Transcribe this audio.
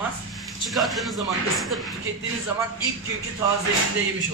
Çıkarttığınız zaman, ısıtıp tükettiğiniz zaman ilk günkü tazeliğinde yemiş.